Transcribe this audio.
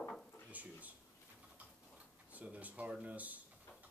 issues. So there's hardness.